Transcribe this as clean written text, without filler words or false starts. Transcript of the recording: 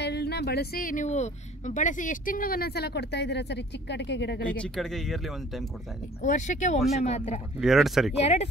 ಬಳಸಿ ನೀವು ಬಳಸಿ ಎಷ್ಟು ತಿಂಗಳಿಗೆ ಒಂದೊಂದ್ಸಲ ಕೊಡ್ತಾ ಇದ್ದೀರಾ ಸರ್ ಈ ಚಿಕ್ಕ ಅಡಿಕೆ ಗಿಡಗಳಿಗೆ? ಚಿಕ್ಕ ಅಡಿಕೆ ಇಯರ್ಲಿ ಒಂದು ಟೈಮ್ ಕೊಡ್ತಾ ಇದ್ದೀನಿ. ವರ್ಷಕ್ಕೆ ಒಮ್ಮೆ ಮಾತ್ರ? ಎರಡು ಸರಿ. ಎರಡು.